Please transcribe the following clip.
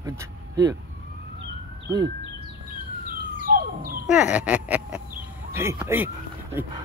Hey.